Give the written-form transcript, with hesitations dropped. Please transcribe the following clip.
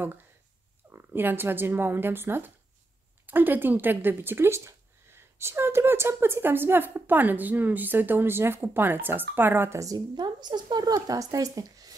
Eram ceva gen, wow, unde am sunat? Între timp trec doi bicicliști și m-au întrebat ce am pățit. Am zis, bă, am făcut pană. Deci nu, și se uită unul și n-ai făcut pană, ți-a spart roata. Zic, da, mi s-a spart roata, asta este.